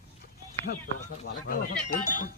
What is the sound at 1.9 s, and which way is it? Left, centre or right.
Speech, left.